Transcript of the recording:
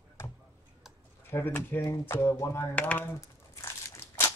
Kevin King to 199.